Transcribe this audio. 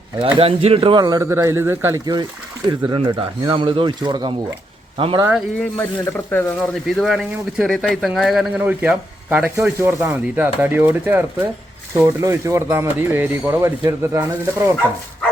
അതായത് 5 ലിറ്റർ വെള്ളം എടുത്തിട്ട് അതിലിത് കലക്കി എടുത്തിട്ടുണ്ട് കേട്ടോ. ഇനി നമ്മളിത് ഒഴിച്ചു കൊടുക്കാൻ പോവാം. നമ്മുടെ ഈ മരുന്നിന്റെ പ്രത്യേകത എന്ന് പറഞ്ഞിട്ട് ഇത് വേണമെങ്കിൽ നമുക്ക് ചെറിയ തൈത്തങ്ങായ കാരണം ഇങ്ങനെ ഒഴിക്കാം. കടയ്ക്ക് ഒഴിച്ചു കൊടുത്താൽ മതി കേട്ടോ. തടിയോട് ചേർത്ത് ചോട്ടിൽ ഒഴിച്ചു കൊടുത്താൽ മതി. വേരി കൂടെ വലിച്ചെടുത്തിട്ടാണ് ഇതിന്റെ പ്രവർത്തനം.